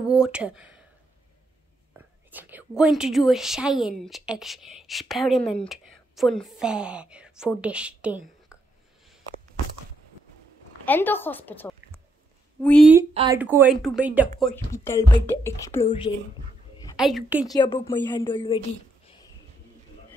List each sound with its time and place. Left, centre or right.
0.1 s a sound: centre
2.0 s speech: centre
8.5 s a sound: centre
10.9 s speech: centre
13.1 s speech: centre
13.4 s speech: centre
14.5 s speech: centre
16.9 s speech: centre
17.5 s a woman's voice: centre